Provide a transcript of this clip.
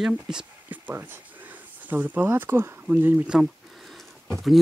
Ем и спать. Ставлю палатку, вон где-нибудь там.